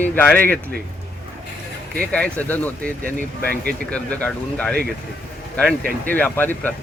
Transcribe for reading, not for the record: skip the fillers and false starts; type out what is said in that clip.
गाळे घेतले. ते काय सदन होते, त्यांनी बँकेचे कर्ज काढून गाळे घेतले, कारण त्यांचे व्यापारी.